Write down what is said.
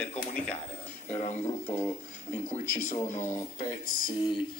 Per comunicare. Era un gruppo in cui ci sono pezzi.